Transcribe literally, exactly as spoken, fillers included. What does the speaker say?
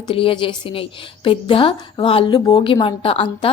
తెలియజేసినాయి. పెద్ద వాళ్ళు భోగి మంట అంత.